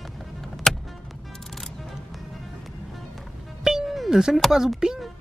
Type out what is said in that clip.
Pim! Ele sempre faz o pim.